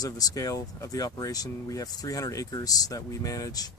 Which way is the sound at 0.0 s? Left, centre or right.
Left.